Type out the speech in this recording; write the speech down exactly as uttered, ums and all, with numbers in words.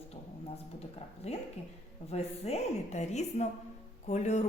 У нас буде краплинки веселі та різнокольорові.